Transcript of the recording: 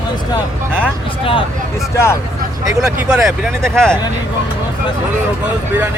হ্যাঁ, স্টার। এগুলো কি করে? বিরিয়ানিতে খায়? গরুর গোশত, বিরিয়ানি।